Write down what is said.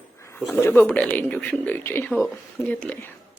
आमच्या बबड्याला इंजेक्शन द्यायचे. हो, घेतलंय.